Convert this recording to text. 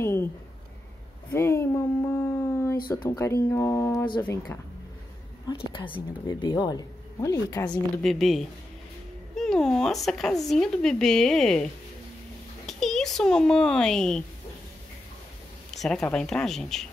Vem, mamãe, sou tão carinhosa. Vem cá. Olha que casinha do bebê, olha. Olha aí, casinha do bebê. Nossa, casinha do bebê. Que isso, mamãe? Será que ela vai entrar, gente?